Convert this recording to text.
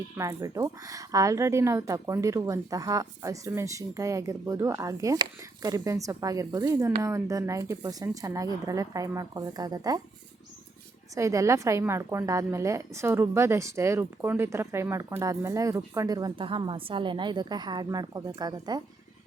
ಮಾಡಿಬಿಟ್ಟು ಆಲ್ರೆಡಿ ನಾವು ತಗೊಂಡಿರುವಂತಹ ಹಸಿರು ಮೆಣಸಿನ್ಕಾಯಿ ಆಗಿರ್ಬೋದು, ಹಾಗೆ ಕರಿಬೇವಿನ ಸೊಪ್ಪಾಗಿರ್ಬೋದು, ಇದನ್ನು ಒಂದು 90% ಚೆನ್ನಾಗಿ ಇದರಲ್ಲೇ ಫ್ರೈ ಮಾಡ್ಕೋಬೇಕಾಗತ್ತೆ. ಸೊ ಇದೆಲ್ಲ ಫ್ರೈ ಮಾಡ್ಕೊಂಡಾದಮೇಲೆ, ಸೊ ರುಬ್ಬೋದಷ್ಟೇ, ರುಬ್ಕೊಂಡು ಈ ಥರ ಫ್ರೈ ಮಾಡ್ಕೊಂಡಾದಮೇಲೆ ರುಬ್ಕೊಂಡಿರುವಂತಹ ಮಸಾಲೆನ ಇದಕ್ಕೆ ಆ್ಯಡ್ ಮಾಡ್ಕೋಬೇಕಾಗತ್ತೆ.